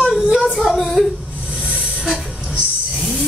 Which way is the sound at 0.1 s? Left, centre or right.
Centre.